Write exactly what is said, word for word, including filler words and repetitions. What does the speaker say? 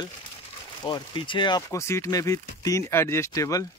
और पीछे आपको सीट में भी तीन एडजस्टेबल।